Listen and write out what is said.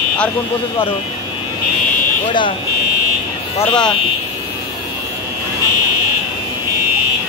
আর কোন প্রসেস পারো? ওটা পারবা?